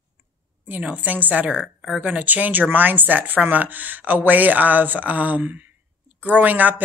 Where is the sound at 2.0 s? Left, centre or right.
Right.